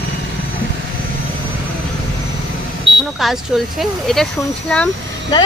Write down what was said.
এখনো কাজ চলছে। এটা শুনছিলাম দাদা।